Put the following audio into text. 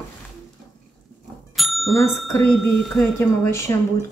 У нас к рыбе и к этим овощам будет.